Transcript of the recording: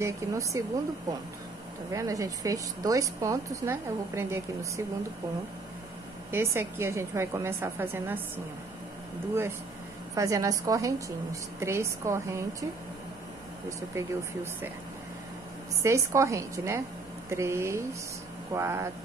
Aqui no segundo ponto, tá vendo? A gente fez dois pontos, né? Eu vou prender aqui no segundo ponto. Esse aqui a gente vai começar fazendo assim, ó. Duas, fazendo as correntinhas. Três correntes. Ver se eu peguei o fio certo. Seis correntes, né? 3, 4.